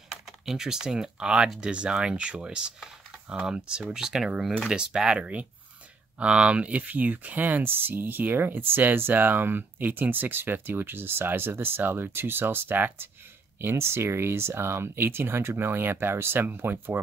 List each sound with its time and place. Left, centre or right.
0.1 s speech: centre; by 13.1 s right
13.6 s speech: right